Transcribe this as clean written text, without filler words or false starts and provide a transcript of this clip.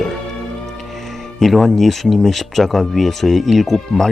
이러한 예수님의 십자가 위에서의 일곱.